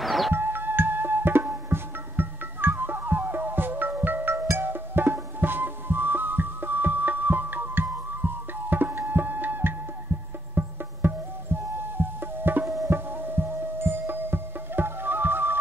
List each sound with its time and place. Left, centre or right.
0.0 s music: centre
0.3 s music: right
12.6 s tabla: right
12.9 s music: right